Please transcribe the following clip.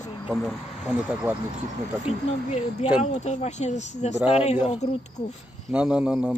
One tak ładnie kwitną. Takim Kwitną biało to właśnie ze starych ogródków. No.